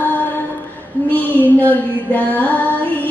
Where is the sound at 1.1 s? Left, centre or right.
Left.